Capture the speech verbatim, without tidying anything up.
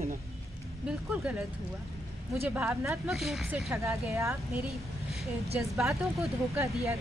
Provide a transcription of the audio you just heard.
बिल्कुल गलत हुआ, मुझे भावनात्मक रूप से ठगा गया, मेरी जज्बातों को धोखा दिया।